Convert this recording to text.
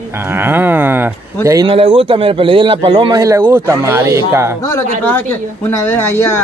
Ah, y ahí no le gusta, mire, pero le di en la paloma y le gusta, marica. No, lo que pasa es que una vez allá.